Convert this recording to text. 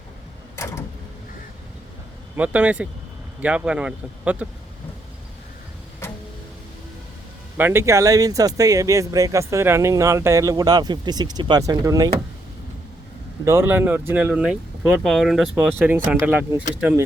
మొత్తం వేసి గ్యాప్ కనబడుతుంది. వద్దు. బండికి అలాయ్ వీల్స్ వస్తాయి, ఏబిఎస్ బ్రేక్ వస్తుంది. రన్నింగ్ నాలుగు టైర్లు కూడా 50-60% ఉన్నాయి. డోర్లు అన్నీ ఒరిజినల్ ఉన్నాయి. Four power windows, power steering, centre locking system.